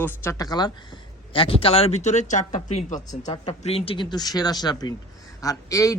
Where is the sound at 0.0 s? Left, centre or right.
Centre.